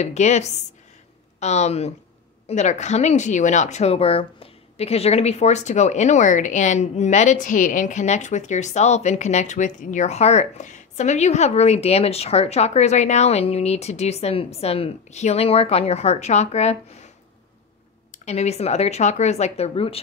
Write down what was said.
Gifts that are coming to you in October, because you're going to be forced to go inward and meditate and connect with yourself and connect with your heart. Some of you have really damaged heart chakras right now, and you need to do some healing work on your heart chakra and maybe some other chakras like the root.